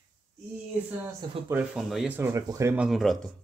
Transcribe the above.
Y esa se fue por el fondo y eso lo recogeré más de un rato.